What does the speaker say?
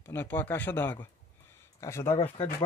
Pra nós pôr a caixa d'água. A caixa d'água vai ficar debaixo.